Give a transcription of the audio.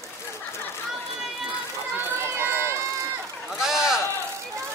아가야!